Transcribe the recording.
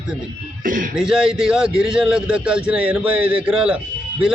నిజాయితీగా గిరిజనులకు దక్కాల్సిన 85 ఎకరాల.